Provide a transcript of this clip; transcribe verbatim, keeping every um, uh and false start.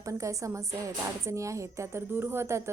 पण काही समस्या आहेत, अडचणी आहेत, त्या तर दूर होतातच.